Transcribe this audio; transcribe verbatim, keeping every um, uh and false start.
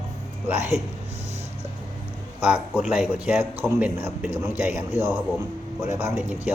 หลาย ฝากกดไลค์กดแชร์คอมเมนต์นะครับเป็นกำลังใจกันคือเอาครับผมบ่ได้พังเล่นกินเที่ยว